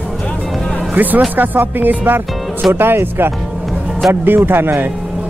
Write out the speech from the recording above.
Christmas का shopping इस बार छोटा है, इसका चड्डी उठाना है।